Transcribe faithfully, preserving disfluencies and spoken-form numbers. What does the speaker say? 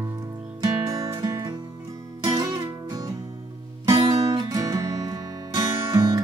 (no speech)